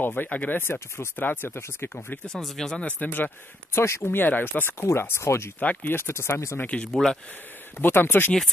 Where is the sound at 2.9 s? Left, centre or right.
Left.